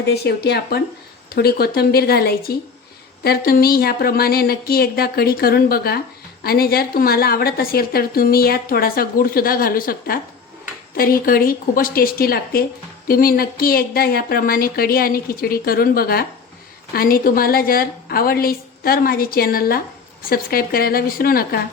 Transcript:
शेवटी आपण थोडी कोथिंबीर घालायची. तर तुम्ही ह्याप्रमाणे नक्की एकदा कढी करून बघा आणि जर तुम्हाला आवडत असेल तर तुम्ही यात थोडासा गूळसुद्धा घालू शकतात. तर ही कढी खूपच टेस्टी लागते. तुम्ही नक्की एकदा ह्याप्रमाणे कढी आणि खिचडी करून बघा आणि तुम्हाला जर आवडली तर माझ्या चॅनलला सबस्क्राईब करायला विसरू नका.